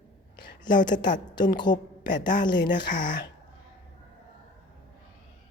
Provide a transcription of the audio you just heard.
เราจะตัดจนครบ8ด้านเลยนะคะ